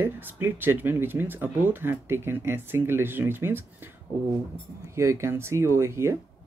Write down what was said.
Split judgment, which means both had taken a single decision, which means, oh, here you can see over here.